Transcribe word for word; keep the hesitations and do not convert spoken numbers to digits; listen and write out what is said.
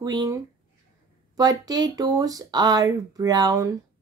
Queen. Potatoes are brown.